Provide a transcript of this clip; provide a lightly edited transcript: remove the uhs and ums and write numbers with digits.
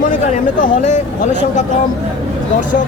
মনে করেন এমনি তো হলের সংখ্যা কম, দর্শক।